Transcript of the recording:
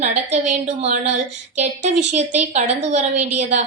நடக்க வேண்டுமானால் கெட்ட விஷயத்தை கடந்து வர வேண்டியதாக.